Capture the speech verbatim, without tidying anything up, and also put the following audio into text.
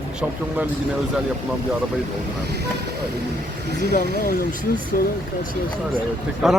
Şampiyonlar Ligi'ne özel yapılan bir arabaydı o dönem. Öyle bir Zidane'la oynamışsınız, sonra karşılaştınız. Öyle, evet, tekrar.